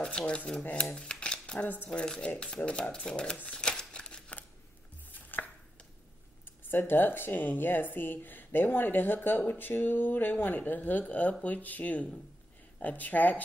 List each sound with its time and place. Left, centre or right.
0.0 s speech: centre
0.7 s shuffling cards: centre
1.9 s speech: left
3.4 s crumpling: centre
5.1 s chopping: left
6.7 s speech: left